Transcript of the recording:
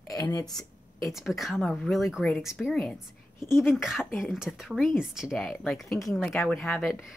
And it's become a really great experience. He even cut it into threes today, like thinking like I would have it.